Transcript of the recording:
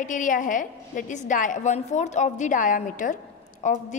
Criteria है that is 1/4 of the diameter of the.